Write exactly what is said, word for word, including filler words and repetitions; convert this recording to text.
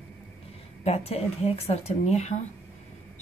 بعتقد هيك صارت منيحة.